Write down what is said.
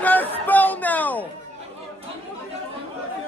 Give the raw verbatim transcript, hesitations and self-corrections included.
Spel now.